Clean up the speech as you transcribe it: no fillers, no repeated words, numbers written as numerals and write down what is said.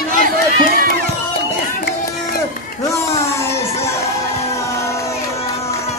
Number 21, best player, Rice.